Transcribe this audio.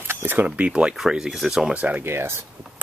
It's going to beep like crazy because it's almost out of gas.